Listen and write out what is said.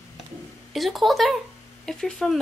Is it cold there? If you're from